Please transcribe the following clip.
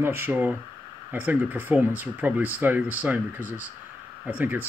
Not sure. I think the performance will probably stay the same because I think it's